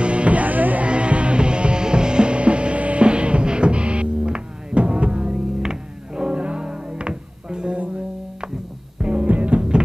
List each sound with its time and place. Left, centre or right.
0.0 s music: right
0.8 s music: right
6.3 s music: right
9.0 s music: right
9.6 s music: right